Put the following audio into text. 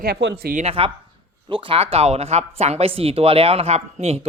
แค่พ่นสีนะครับ ลูกค้าเก่านะครับ สั่งไป 4 ตัวแล้วนะครับ นี่